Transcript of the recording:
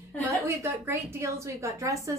But we've got great deals. We've got dresses.